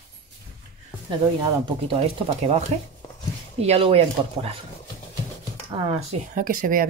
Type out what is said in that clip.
Le doy nada un poquito a esto para que baje y ya lo voy a incorporar. Así, a que se vea.